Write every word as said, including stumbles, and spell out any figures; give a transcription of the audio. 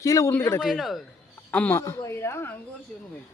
கீழே உருண்டு கிடக்கு. ஆமாம். கோயிலா? அங்கே ஒரு சிவன் கோயில்.